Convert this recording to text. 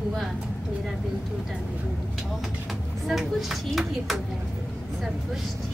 हुआ मेरा दिल टूटा नहीं। सब कुछ ठीक ही तो है, सब कुछ।